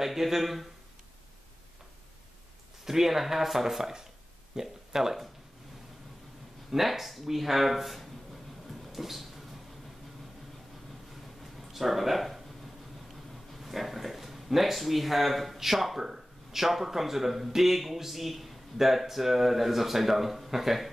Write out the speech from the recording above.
I give him 3.5 out of 5. Yeah, I like him. Next we have, oops, sorry about that. Yeah, okay. Next we have Chopper. Chopper comes with a big Uzi that is upside down. Okay.